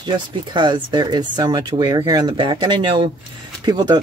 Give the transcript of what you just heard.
Just because there is so much wear here on the back. And I know people don't